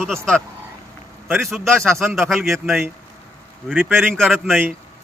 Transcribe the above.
होत असतात, तरीसुद्धा शासन दखल घेत नाही, रिपेअरिंग करत नाही.